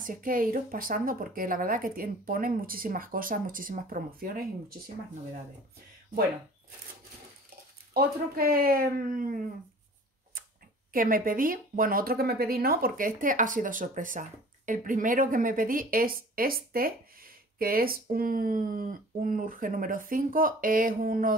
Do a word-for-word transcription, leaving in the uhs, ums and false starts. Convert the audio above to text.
Así es que iros pasando porque la verdad que ponen muchísimas cosas, muchísimas promociones y muchísimas novedades. Bueno, otro que, que me pedí, bueno, otro que me pedí no, porque este ha sido sorpresa. El primero que me pedí es este, que es un, un Urge número cinco, es uno